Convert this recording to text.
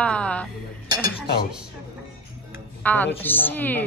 Kształt. A, Короче,